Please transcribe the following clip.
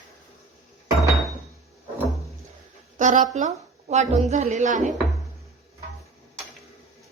तर आपलं वाटून झालेलं आहे.